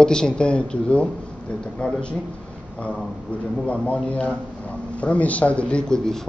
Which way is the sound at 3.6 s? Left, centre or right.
Left.